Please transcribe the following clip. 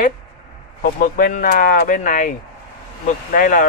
Hộp mực bên này, mực đây là.